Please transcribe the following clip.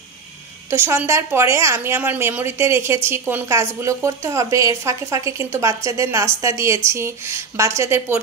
তো সন্ধ্যার পরে আমি আমার মেমোরিতে রেখেছি কোন কাজগুলো করতে হবে। এর ফাঁকে ফাঁকে কিন্তু বাচ্চাদের নাস্তা দিয়েছি, বাচ্চাদের।